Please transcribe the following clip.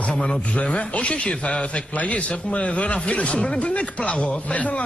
Περιεχόμενο τους βέβαια. Όχι, όχι, θα εκπλαγείς. Έχουμε εδώ ένα φίλο σου. Πριν εκπλαγώ, θα ήθελα.